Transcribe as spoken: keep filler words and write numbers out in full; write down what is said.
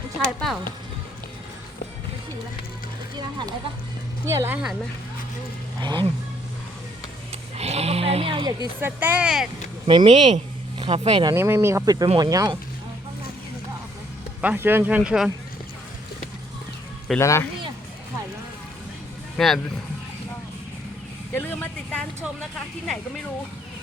ผู้ชายเปล่าไปฉี่ละไปกินอาหารอะไรปะเนี่ยร้านอาหารมา แพง เอากาแฟไม่เอาอยากกินสเต็ก ไม่มี คาเฟ่แถวนี้ไม่มีเขาปิดไปหมดแล้ว ไปเชิญเชิญเชิญปิดแล้วนะ เนี่ยถ่ายแล้ว เนี่ย อย่าลืมมาติดตามชมนะคะ ที่ไหนก็ไม่รู้